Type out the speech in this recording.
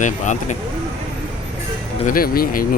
பார்த்துட்டேன். கிட்டத்தட்ட எப்படி 500.